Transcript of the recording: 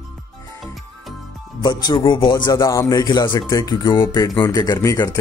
बच्चों को बहुत ज़्यादा आम नहीं खिला सकते क्योंकि वो पेट में उनके गर्मी करते।